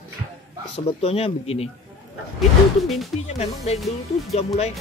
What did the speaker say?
Sebetulnya begini, itu tuh mimpinya memang dari dulu tuh sudah mulai.